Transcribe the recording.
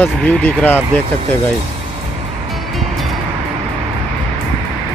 View दिख रहा है, आप देख सकते हैं गाइस।